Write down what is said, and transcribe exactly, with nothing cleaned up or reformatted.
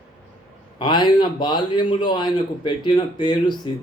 ఆయన బాల్యములో ఆయనకు పెట్టిన పేరు.